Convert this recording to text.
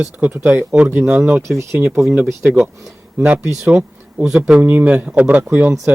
Wszystko tutaj oryginalne, oczywiście nie powinno być tego napisu. Uzupełnijmy o brakujące.